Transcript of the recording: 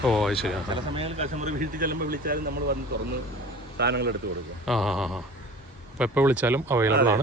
ഓ, അത് ശരി. ചില സമയങ്ങളിൽ കസ്റ്റമർ വീട്ടിൽ ചെല്ലുമ്പോൾ വിളിച്ചാലും നമ്മൾ വന്ന് തുറന്ന് സാധനങ്ങൾ എടുത്ത് കൊടുക്കും. അപ്പോൾ എപ്പോൾ വിളിച്ചാലും അവൈലബിൾ ആണ്.